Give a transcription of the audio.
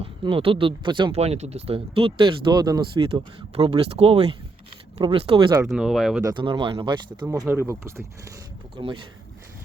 Ну, тут по цьому плані тут достойно. Тут теж додано світло. Проблисковий. Проблисковий завжди наливає вода, то нормально, бачите, тут можна рибок пустити, покормити.